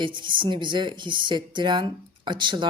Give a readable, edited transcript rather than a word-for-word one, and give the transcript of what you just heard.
Etkisini bize hissettiren açılar.